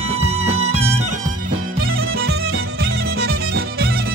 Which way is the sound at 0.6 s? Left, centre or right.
Centre.